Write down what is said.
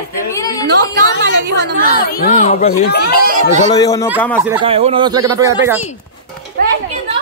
No cama, le dijo nomás. No, pues sí. Eso lo dijo no cama, si le cae. 1, 2, 3, que me pega, le pega.